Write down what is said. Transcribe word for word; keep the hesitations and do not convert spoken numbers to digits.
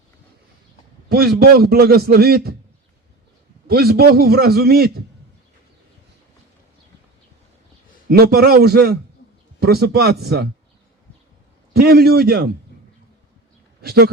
Пусть Бог благословит, пусть Бог вразумит, но пора уже просыпаться тем людям, что.